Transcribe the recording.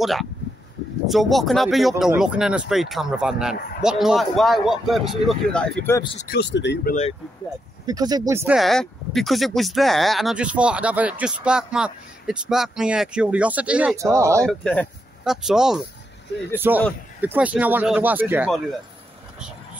Would I? So what can I be up to looking in a speed camera van then? What no? Why? What purpose are you looking at that? If your purpose is custody related, then. Because it was there. Because it was there, and I just thought I'd have a just spark my. It sparked my curiosity. That's all. Right, okay. That's all. So the question I wanted to ask you.